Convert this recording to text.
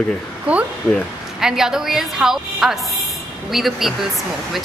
Okay. Cool? Yeah. And the other way is how us, we the people smoke, which